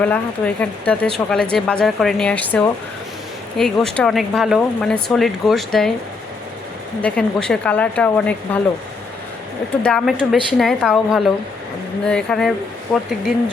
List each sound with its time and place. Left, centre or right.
0.0 s a woman's voice: centre
7.0 s a woman's voice: centre
9.8 s a woman's voice: centre